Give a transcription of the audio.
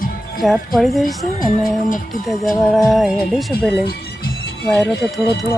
રાત પડી જઈ છે અને મોટી ધજાવાળા હેડે છે ભાઈ લઈને. વાયરો તો થોડો થોડો.